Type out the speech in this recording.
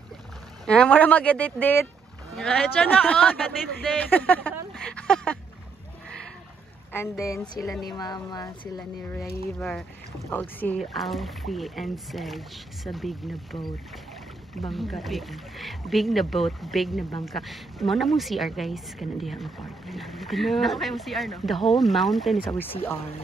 Ah, mura mag-date-date. Ito na oh, date date. And then sila ni Mama, sila ni River, og si Alfie and Sedge sa big na boat. Bangka. Big na boat, big na bangka. Mo na mong CR, guys, kana diha nga part. Kana. Dako kayo CR, no? The whole mountain is our CR.